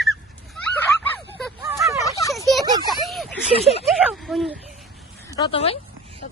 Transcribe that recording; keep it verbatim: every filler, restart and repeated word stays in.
រត់ទៅវិញ។